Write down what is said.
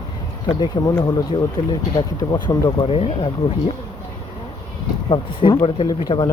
তা দেখে মনে হলো যে ও তেলের পিঠা খেতে পছন্দ করে, আগ্রহী। ভাবতেছি এরপরে তেলের পিঠা।